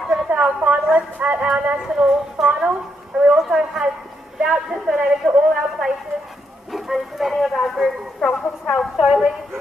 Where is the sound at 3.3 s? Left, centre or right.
Centre.